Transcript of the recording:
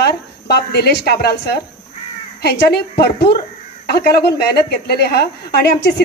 बाब निलेश काब्राल सर हेंच्यांनी भरपूर हाका लागून मेहनत घेतलेली आहा आनी आमचे.